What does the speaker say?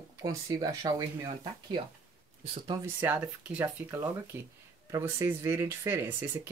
Consigo achar o Hermione, tá aqui, ó. Eu sou tão viciada que já fica logo aqui, pra vocês verem a diferença. Esse aqui